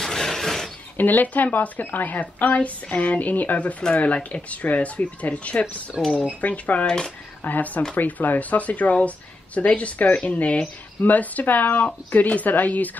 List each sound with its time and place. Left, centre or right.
0.0 s a sound: centre
0.9 s a woman's voice: left
6.0 s speech: centre
6.4 s a woman's voice: left
7.4 s a woman's voice: left
11.0 s speech: left